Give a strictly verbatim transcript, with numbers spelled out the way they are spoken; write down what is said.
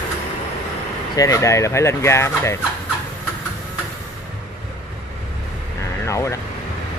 Xe này đề là phải lên ga mới đẹp. À, nó nổ rồi đó.